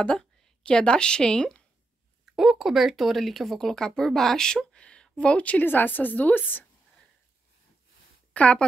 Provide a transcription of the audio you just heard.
Que é da Shein. O cobertor ali que eu vou colocar por baixo. Vou utilizar essas duas capas.